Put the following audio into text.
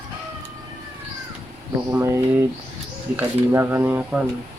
Daw kon may dekadena kani nga kuan.